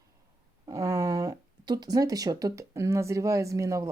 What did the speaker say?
Тут, знаєте що, тут назріває зміна влади.